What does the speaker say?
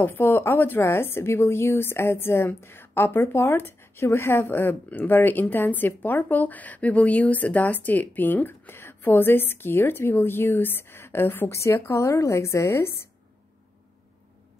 For our dress, we will use at the upper part, here we have a very intensive purple, we will use dusty pink. For this skirt, we will use a fuchsia color like this.